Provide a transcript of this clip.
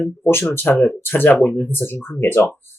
포션을 차지하고 있는 회사 중 한 개죠.